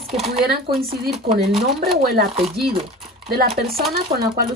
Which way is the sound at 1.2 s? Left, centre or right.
Right.